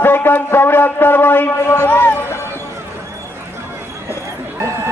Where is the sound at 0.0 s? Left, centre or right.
Left.